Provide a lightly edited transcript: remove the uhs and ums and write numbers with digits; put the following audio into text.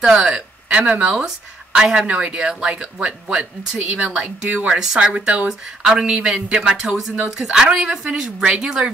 The MMOs, I have no idea like what to even like do or to start with those. I don't even dip my toes in those because I don't even finish regular.